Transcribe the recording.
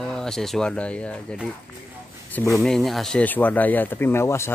Oh, AC Swadaya. Jadi sebelumnya ini AC Swadaya, tapi mewah.